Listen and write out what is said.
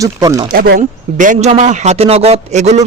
পণ্য এবং ব্যাংক জমা, হাতে নগদ এগুলোর।